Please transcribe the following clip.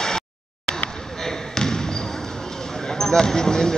You're not getting in there.